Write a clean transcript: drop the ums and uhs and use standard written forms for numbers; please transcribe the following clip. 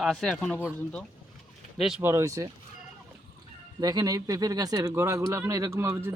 আছে এখনো পর্যন্ত, বেশ বড় হয়েছে। দেখেন এই পেঁপের গাছের গোড়াগুলো আপনি এরকমভাবে যদি